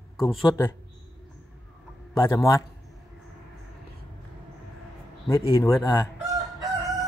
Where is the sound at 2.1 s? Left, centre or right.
Centre.